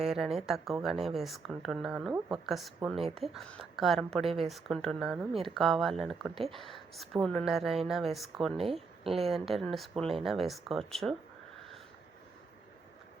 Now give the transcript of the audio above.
అనేది తక్కువగానే వేసుకుంటున్నాను. ఒక స్పూన్ అయితే కారం పొడి వేసుకుంటున్నాను. మీరు కావాలనుకుంటే స్పూనున్నర అయినా వేసుకోండి, లేదంటే 2 స్పూన్లు అయినా వేసుకోవచ్చు.